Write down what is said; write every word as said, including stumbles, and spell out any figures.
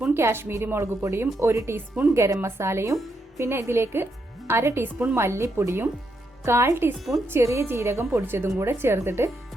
Spoon Kashmiri മുളക് പൊടിയും ഒരു ടീസ്പൂൺ ഗരം മസാലയും പിന്നെ ഇതിലേക്ക് അര ടീസ്പൂൺ മല്ലിപ്പൊടിയും കാൽ ടീസ്പൂൺ ചെറിയ ജീരകം പൊടിച്ചതും കൂടെ ചേർത്തിട്ട്.